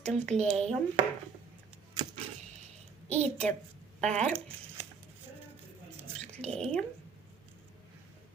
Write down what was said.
Тим клеєм. І тепер клеєм.